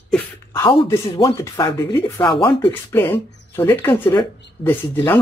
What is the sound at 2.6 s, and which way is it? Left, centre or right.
Speech, centre.